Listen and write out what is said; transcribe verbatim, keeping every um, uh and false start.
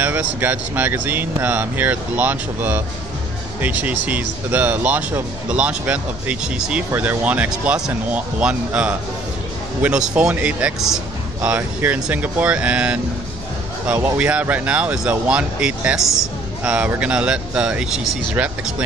Neves, Gadgets Magazine. Uh, I'm here at the launch of the H T C's the launch of the launch event of H T C for their One X Plus and one, one uh, Windows Phone eight X uh, here in Singapore. And uh, what we have right now is the One eight S. Uh, we're gonna let the H T C's rep explain.